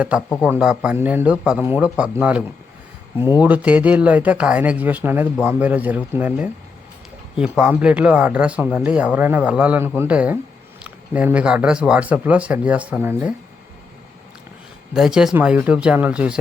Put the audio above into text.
తప్పకుండా 12, 13, 14 3 తేదీల్లో అయితే కాయిన్ ఎగ్జిబిషన్ అనేది బాంబేలో జరుగుతుందండి. ఈ పాంప్లెట్లో అడ్రస్ ఉందండి. ఎవరైనా వెళ్ళాలనుకుంటే నేను మీకు అడ్రస్ వాట్సాప్లో సెండ్ చేస్తానండి. దయచేసి మా యూట్యూబ్ ఛానల్ చూసే.